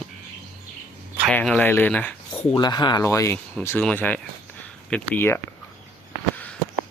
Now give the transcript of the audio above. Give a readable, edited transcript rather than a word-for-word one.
แพงอะไรเลยนะ คู่ละ500เองผมซื้อมาใช้ เป็นปีอะ